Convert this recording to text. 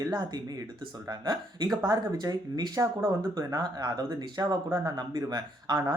எல்லாத்தையுமே எடுத்து சொல்றாங்க. இங்க பாருங்க விஜய், நிஷா கூட வந்து அதாவது நிஷாவ கூட நான் நம்பிருவேன். ஆனா